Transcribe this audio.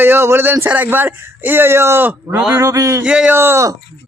ইয়ো বলে দেন স্যার একবার। ইয়ো ইয়ো। রবি রবি। ইয়ো ইয়ো।